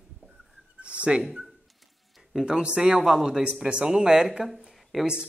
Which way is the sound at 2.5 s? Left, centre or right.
Right.